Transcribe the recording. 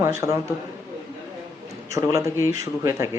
সাধারণত ছোটোবেলা থেকেই শুরু হয়ে থাকে।